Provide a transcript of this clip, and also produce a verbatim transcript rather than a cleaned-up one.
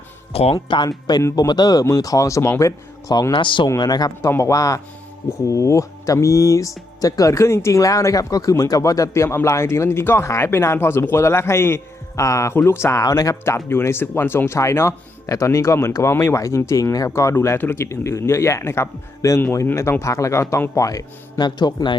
ของการเป็นโปรโมเตอร์มือทองสมองเพชรของนัสทรงนะครับ ต้องบอกว่าโอ้โหจะมีจะเกิดขึ้นจริง ๆ แล้วนะครับ ก็คือเหมือนกับว่าจะเตรียมอำลาจริงๆแล้วจริงๆก็หายไปนานพอสมควรตอนแรกให้ คุณลูกสาวนะครับจัดอยู่ในศึกวันทรงชัยเนาะแต่ตอนนี้ก็เหมือนกับว่าไม่ไหวจริงๆนะครับก็ดูแลธุรกิจอื่นๆเยอะแยะนะครับเรื่องมวยไม่ต้องพักแล้วก็ต้องปล่อยนักชกใน